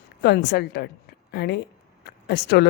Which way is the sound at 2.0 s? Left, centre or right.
Left.